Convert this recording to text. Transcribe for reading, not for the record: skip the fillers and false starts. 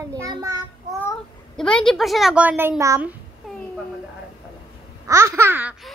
Tama ko. Di ba hindi pa siya nag-online, ma'am? Hindi pa, mag-aaral pa lang siya. Ah!